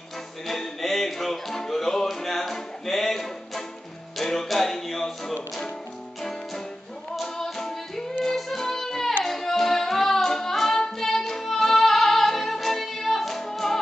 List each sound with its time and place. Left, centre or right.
0.5 s music: centre
7.4 s music: centre
9.2 s singing: centre